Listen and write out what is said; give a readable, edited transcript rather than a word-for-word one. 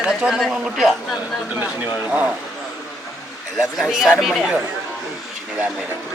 അതിനകത്ത് വന്ന പെൺകുട്ടിയാ. ആ, എല്ലാത്തിനും അടിസ്ഥാനം മഞ്ജുവാണ്, ഷിനിഗാമിയുടെ.